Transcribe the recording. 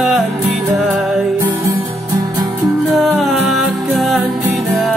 Deny, not can deny.